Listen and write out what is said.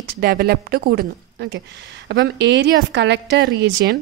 Developed കൂടുന്നു. Okay, അപ്പം area of collector region.